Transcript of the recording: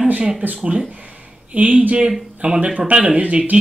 সে একটা স্কুলে এই যে আমাদের প্রোটাগনিস্ট, যে।